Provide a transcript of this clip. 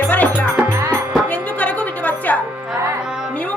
ఎవరయ్యా? ఎందుకొరకు ఇటు వచ్చారు? మేము.